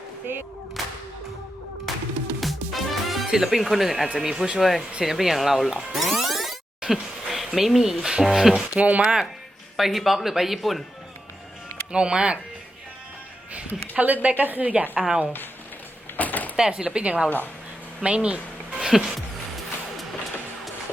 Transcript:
ศิลปินคนอื่นอาจจะมีผู้ช่วย ศิลปินอย่างเราเหรอ ไม่มี งงมาก ไป T-Pop หรือไปญี่ปุ่น งงมาก ถ้าเลือกได้ก็คืออยากเอา แต่ศิลปินอย่างเราเหรอ ไม่มี